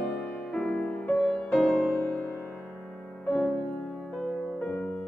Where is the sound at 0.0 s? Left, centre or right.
Centre.